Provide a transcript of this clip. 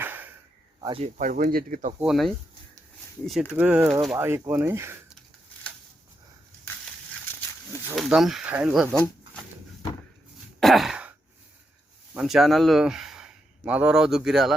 పడిపోయిన చెట్టుకి తక్కువ ఉన్నాయి, ఈ చెట్టుకు బాగా ఎక్కువ ఉన్నాయి. చూద్దాం, కాయలు కోద్దాం. మన ఛానల్ మాధవరావు దుగ్గిరాల.